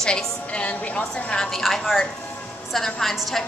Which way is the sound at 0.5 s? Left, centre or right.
Left.